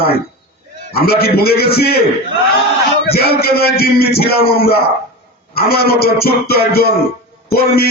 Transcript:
আমরা কি ভুলে গেছি? জেলখানায় জিম্মি ছিলাম আমরা। আমার মতো ছোট্ট একজন কর্মী।